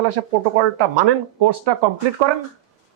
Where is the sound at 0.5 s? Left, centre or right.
Right.